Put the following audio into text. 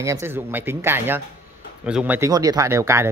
Anh em sẽ sử dụng máy tính cài nhá. Dùng máy tính hoặc điện thoại đều cài được.